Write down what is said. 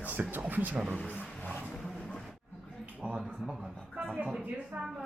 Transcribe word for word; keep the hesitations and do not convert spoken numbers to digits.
진짜 조금씩 안 오고 있어. 아, 근데 금방 간다. 아,